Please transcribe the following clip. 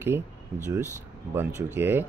की जूस बन चुकी है।